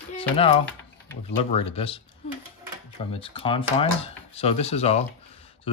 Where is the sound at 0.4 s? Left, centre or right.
Centre.